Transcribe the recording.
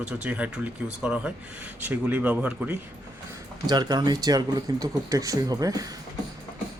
যে hydraulic use করা হয় সেগুলি ব্যবহার করি, যার কারণে এই চেয়ারগুলো কিন্তু খুব টেকসই হবে।